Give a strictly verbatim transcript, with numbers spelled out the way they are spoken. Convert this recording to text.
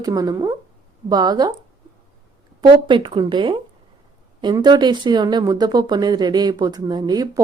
మనము బాగా పోపు పెట్టుకుంటే ఎంతో టేస్టీగా ఉండే ముద్దపప్పు అనేది రెడీ అయిపోతుందండి.